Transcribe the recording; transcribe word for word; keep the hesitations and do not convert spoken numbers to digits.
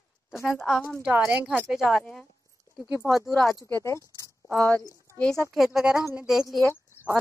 तो फ्रेंड्स अब हम जा रहे हैं, घर पे जा रहे हैं, क्योंकि बहुत दूर आ चुके थे। और यही सब खेत वगैरह हमने देख लिए। और।